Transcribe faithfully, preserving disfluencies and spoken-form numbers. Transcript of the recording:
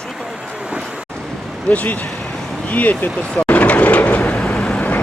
Значит, едь это самое.